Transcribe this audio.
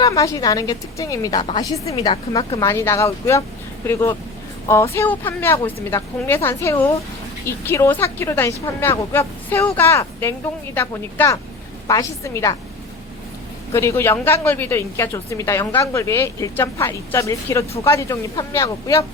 맛이 나는 게 특징입니다. 맛있습니다. 그만큼 많이 나가고 있고요. 그리고 새우 판매하고 있습니다. 국내산 새우 2kg, 4kg 단위 판매하고 있고요. 새우가 냉동이다 보니까 맛있습니다. 그리고 영광굴비도 인기가 좋습니다. 영광굴비 1.8, 2.1kg 두 가지 종류 판매하고 있고요.